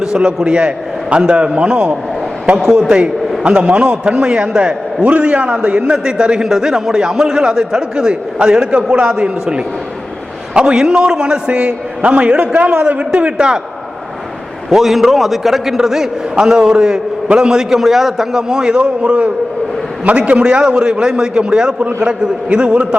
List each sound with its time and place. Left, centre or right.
0.0 s a man's voice: centre
14.7 s a man's voice: centre; by 22.8 s right